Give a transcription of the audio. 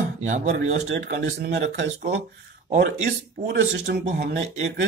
यहाँ पर rheostat condition में रखा इसको, और इस पूरे सिस्टम को हमने एक